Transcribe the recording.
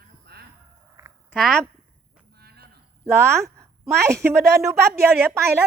ครับ เหรอ ไม่ มาเดินดูแป๊บเดียวเดี๋ยวไปแล้ว